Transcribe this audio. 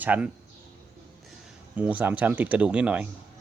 ชั้น หมูสามชั้นติดกระดูกนิดหน่อย